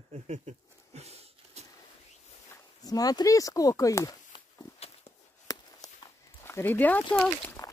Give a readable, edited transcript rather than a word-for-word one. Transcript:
Смотри, сколько их. Ребята.